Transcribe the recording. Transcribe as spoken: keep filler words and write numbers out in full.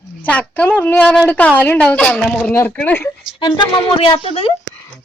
ചക്ക മുറിഞ്ഞു പറഞ്ഞാണ്ട് കാലുണ്ടാവും സാറിനെ മുറിഞ്ഞിറക്കണ്. എന്താ മുറിയാത്തത്?